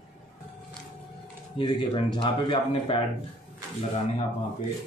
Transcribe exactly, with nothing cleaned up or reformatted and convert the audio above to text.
ये देखिए फ्रेंड, जहाँ पे भी आपने पैड लगाने हैं आप वहाँ पे।